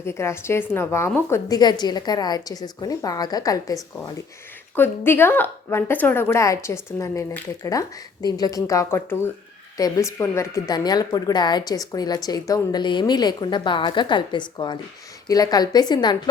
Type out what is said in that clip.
Crush చేసిన వాము, కొద్దిగా జీలకర్ర యాడ్ చేసేసుకొని బాగా కలిపేసుకోవాలి. కొద్దిగా వంట సోడా కూడా యాడ్ చేస్తున్నాను నేనైతే ఇక్కడ. దీంట్లోకి ఇంకా ఒక 2 టేబుల్ స్పూన్ వరకు ధనియాల పొడి కూడా యాడ్ చేసుకొని ఇలా చేతితో ఉండలు ఏమీ లేకుండా బాగా కలిపేసుకోవాలి. ఇలా కలిపేసిన దాంట్లో.